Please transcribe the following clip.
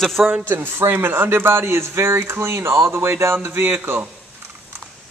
The front and frame and underbody is very clean all the way down the vehicle.